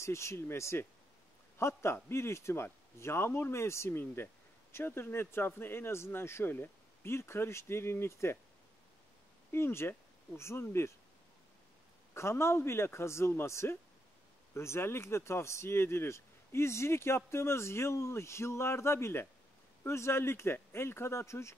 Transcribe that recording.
Seçilmesi, hatta bir ihtimal yağmur mevsiminde çadırın etrafını en azından şöyle bir karış derinlikte ince uzun bir kanal bile kazılması özellikle tavsiye edilir. İzcilik yaptığımız yıllarda bile özellikle el kadar çocuk.